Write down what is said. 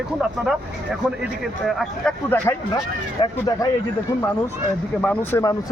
দেখুন আপনারা এখন এদিকে একটু দেখাই, আমরা একটু দেখাই। এই যে দেখুন মানুষ, এদিকে মানুষে মানুষে।